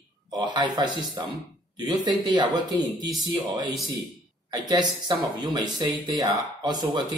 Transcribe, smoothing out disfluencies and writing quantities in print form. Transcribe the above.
or hi-fi system. Do you think they are working in DC or AC? I guess some of you may say they are also working.